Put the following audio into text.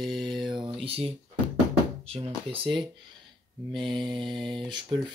Et ici, j'ai mon PC, mais je peux le